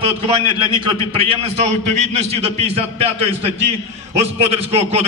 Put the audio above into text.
Оподаткування для мікропідприємництва у відповідності до 55 статті Господарського кодексу.